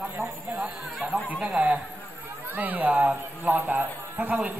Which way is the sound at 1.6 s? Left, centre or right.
Centre.